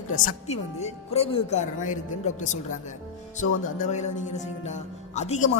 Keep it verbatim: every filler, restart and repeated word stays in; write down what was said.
சக்தி வந்து குறைவு காரணமாக இருக்குன்னு டாக்டர் சொல்கிறாங்க. ஸோ வந்து அந்த வகையில் நீங்கள் என்ன செய்யுங்கன்னா அதிகமாக.